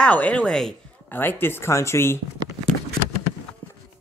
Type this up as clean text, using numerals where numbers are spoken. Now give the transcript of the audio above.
Wow, anyway, I like this country.